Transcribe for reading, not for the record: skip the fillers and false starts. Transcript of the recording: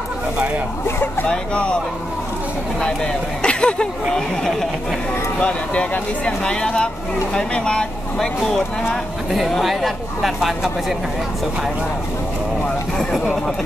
แล้วไปอ่ะ ไปก็เป็นนายแบบ ก็เดี๋ยวเจอกันที่เซี่ยงไฮ้นะครับ ใครไม่มาไม่โกรธนะฮะ เห็นไหมดัดฟันครับไปเซี่ยงไฮ้เซอร์ไพรส์มาก